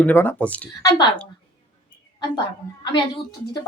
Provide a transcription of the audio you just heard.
নেবা না পজিটিভ? আমি পারবো না, আমি পারবো না, আমি আজ উত্তর দিতে।